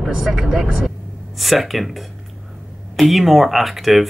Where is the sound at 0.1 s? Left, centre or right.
Centre.